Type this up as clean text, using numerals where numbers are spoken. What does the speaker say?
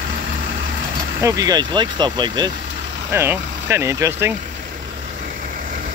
I hope you guys like stuff like this. I don't know, it's kind of interesting.